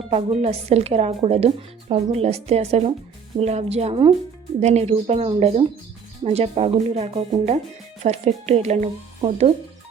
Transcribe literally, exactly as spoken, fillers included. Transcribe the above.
పగుళ్ళు అస్సలకే రాకూడదు. పగుళ్ళు వస్తే అసలు గులాబ్ జాము దాని రూపమే ఉండదు. మంచిగా పగుళ్ళు రాకోకుండా పర్ఫెక్ట్ ఇట్లా నొక్కుతూ.